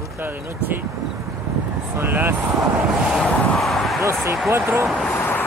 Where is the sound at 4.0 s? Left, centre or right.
Right.